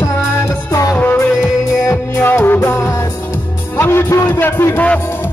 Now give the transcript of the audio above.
Find a story in your eyes. How are you doing there, people?